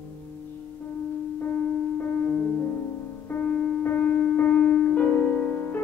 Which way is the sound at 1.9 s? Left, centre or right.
Left.